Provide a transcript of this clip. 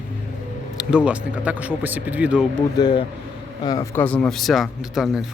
До власника. Також в описі під відео буде вказана вся детальна інформація.